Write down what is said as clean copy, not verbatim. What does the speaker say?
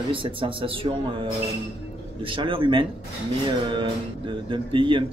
Cette sensation de chaleur humaine, mais d'un pays un